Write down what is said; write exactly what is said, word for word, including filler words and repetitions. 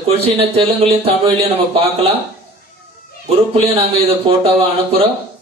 கொஷினை தெலுங்குலையும் தமிழ்லையும் நம்ம பார்க்கலாம். குரூப்லயும் நாங்க இதை போட்டோவை அனுப்புறோம்.